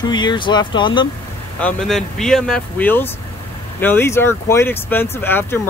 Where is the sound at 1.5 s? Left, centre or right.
Centre.